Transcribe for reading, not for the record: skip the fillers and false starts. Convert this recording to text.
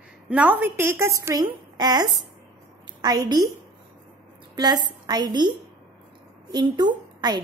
Now we take a string as ID plus ID into ID.